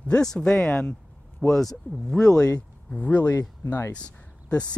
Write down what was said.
This van was really, really nice. The